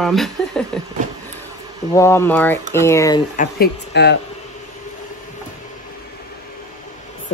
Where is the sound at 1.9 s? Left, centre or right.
Centre.